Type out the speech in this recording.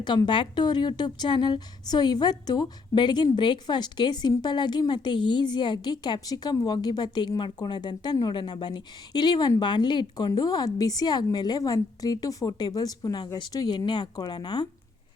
Welcome back to our YouTube channel. So ಇವತ್ತು ಬೆಳಗಿನ ಬ್ರೇಕ್ಫಾಸ್ಟ್ಗೆ ಸಿಂಪಲಾಗಿ ಮತ್ತು ಈಸಿಯಾಗಿ ಕ್ಯಾಪ್ಸಿಕಮ್ ವಾಂಗಿಬಾತ್ ಹೇಗೆ ಮಾಡ್ಕೊಳೋದಂತ ನೋಡೋಣ ಬನ್ನಿ. ಇಲ್ಲಿ ಒಂದು ಬಾಣಲಿ ಇಟ್ಕೊಂಡು ಅದು ಬಿಸಿ ಆದಮೇಲೆ ಒಂದು 3 to 4 table spoon ಆಗೋಷ್ಟು ಎಣ್ಣೆ ಹಾಕ್ಕೊಳ್ಳೋಣ.